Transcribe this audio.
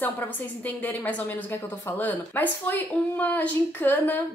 Pra vocês entenderem mais ou menos o que é que eu tô falando. Mas foi uma gincana.